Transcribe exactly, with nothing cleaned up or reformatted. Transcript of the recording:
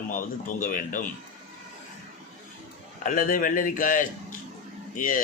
தூங்க வேண்டும். அல்லது வெள்ளரிக்காய்.